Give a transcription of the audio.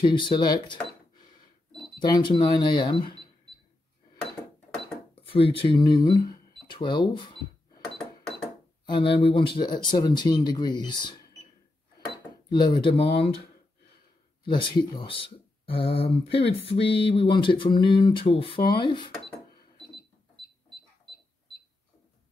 To select down to 9 a.m. through to noon, 12, and then we wanted it at 17 degrees. Lower demand, less heat loss. Period 3, we want it from noon till 5.